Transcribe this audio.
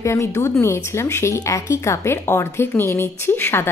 আমি দুধ নিয়েছিলাম সেই একই কাপের অর্ধেক নিয়ে নিচ্ছি সাদা।